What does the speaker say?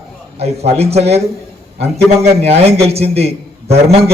అవి ఫలించలేదు. అంతిమంగా న్యాయం గెలిచింది, ధర్మం.